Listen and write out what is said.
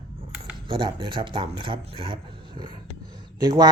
ระดับนะครับต่ำนะครับ เรียกว่า